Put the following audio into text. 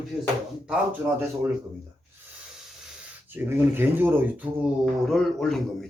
PS는 다음 주나 돼서 올릴 겁니다. 지금 이거는 개인적으로 유튜브를 올린 겁니다.